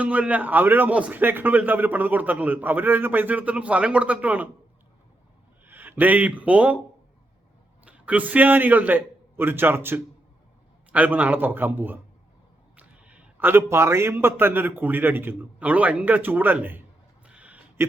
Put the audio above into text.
ഒന്നുമല്ല, അവരുടെ മോസ്കിനേക്കാൾ വലുത് അവർ പണിത് കൊടുത്തിട്ടുള്ളത്. അവരുടെ കയ്യിൽ നിന്ന് പൈസ എടുത്തിട്ടും സ്ഥലം കൊടുത്തിട്ടുമാണ്. ദേ ഇപ്പോൾ ക്രിസ്ത്യാനികളുടെ ഒരു ചർച്ച് അതിപ്പോൾ നാളെ തുറക്കാൻ പോവുക. അത് പറയുമ്പോൾ തന്നെ ഒരു കുളിരടിക്കുന്നു. നമ്മൾ ഭയങ്കര ചൂടല്ലേ. ഈ